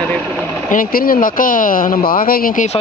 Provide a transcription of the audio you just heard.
எனக்கு தெரிஞ்ச அந்த அக்கா நம்ம ஆகாயகங்கை.